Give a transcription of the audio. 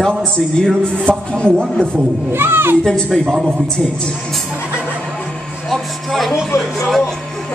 Dancing, you look fucking wonderful. Well, you do to me, but I'm off my tits. I'm straight.